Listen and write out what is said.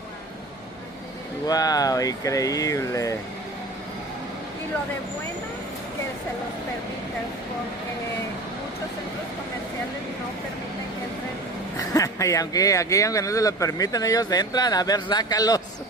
Wow, increíble. Y lo de bueno que se los permiten, porque muchos centros comerciales no permiten que entren. Y aunque aquí, aunque no se los permiten, ellos entran. A ver, sácalos.